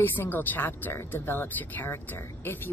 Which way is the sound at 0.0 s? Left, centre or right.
Left.